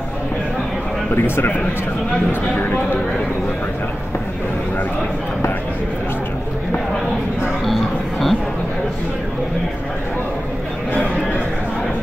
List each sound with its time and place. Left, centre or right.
1.1 s speech: left
2.5 s speech: left
7.6 s music: centre